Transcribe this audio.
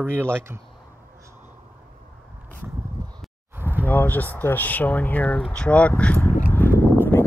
Really like them. You know, just showing here the truck. Let me